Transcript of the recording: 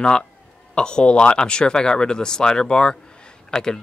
Not a whole lot. I'm sure if I got rid of the slider bar, I could